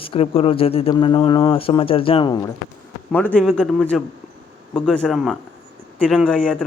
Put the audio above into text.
Subscribe કરો, જેથી તમને નવા નવા સમાચાર જાણવા મળે. મળતી વિગત મુજબ બગસરામાં તિરંગા યાત્રા.